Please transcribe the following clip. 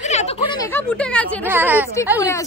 এতক্ষণে মেকআপ উঠে গেছে, লিপস্টিক।